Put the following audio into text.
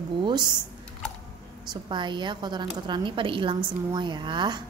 Rebus supaya kotoran-kotoran ini pada hilang semua ya.